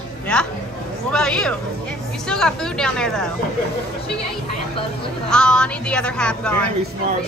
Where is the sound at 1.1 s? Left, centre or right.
Centre.